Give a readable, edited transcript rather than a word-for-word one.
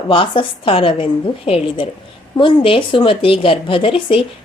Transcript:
ವಾಸಸ್ಥಾನವೆಂದು ಹೇಳಿದರು. ಮುಂದೆ ಸುಮತಿ ಗರ್ಭಧರಿಸಿ.